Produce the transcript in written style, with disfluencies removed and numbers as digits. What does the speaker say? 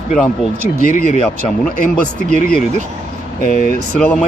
Bir rampa olduğu için geri geri yapacağım bunu. En basiti geri geridir. Sıralama.